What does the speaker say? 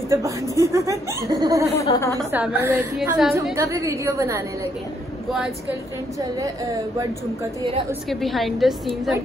तो बांधी हुई सामने बैठी है। हम झुमका पे वीडियो बनाने लगे। वो आजकल ट्रेंड चल रहा है व्हाट झुमका, तो ये रहा उसके behind the scenes हम।